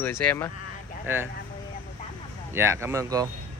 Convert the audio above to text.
Người xem á. Dạ, cảm ơn cô.